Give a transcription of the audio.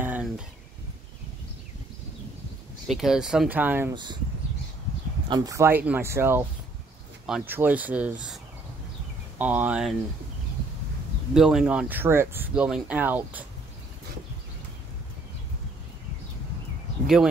And because sometimes I'm fighting myself on choices, on going on trips, going out, doing.